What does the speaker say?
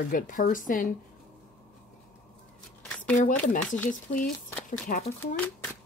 A good person. Spirit, what are the messages, please, for Capricorn?